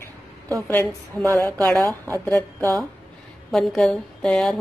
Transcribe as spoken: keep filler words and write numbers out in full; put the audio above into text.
तो फ्रेंड्स, हमारा काढ़ा अदरक का बनकर तैयार।